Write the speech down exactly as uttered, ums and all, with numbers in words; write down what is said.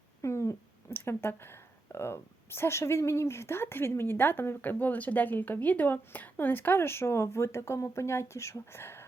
Скажімо так, е, все, що він мені міг дати, він мені дав. Там було лише декілька відео. Ну, не скажу, що в такому понятті, що.